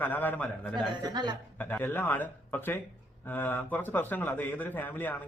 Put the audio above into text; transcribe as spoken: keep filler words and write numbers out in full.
കലാകാരന്മാരാണ്, നല്ല ഡാൻസ് എല്ലാം ആണ്. പക്ഷേ ആ, കുറച്ച് പ്രശ്നങ്ങൾ, അത് ഏതൊരു ഫാമിലി ആണെങ്കിലും.